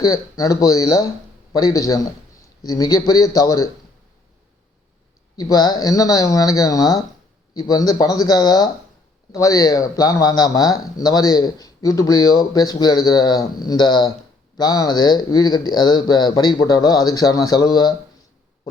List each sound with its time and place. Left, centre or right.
0.0 s speech: centre
5.4 s speech: centre